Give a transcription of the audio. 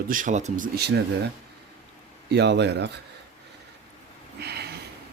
Dış halatımızın içine de yağlayarak.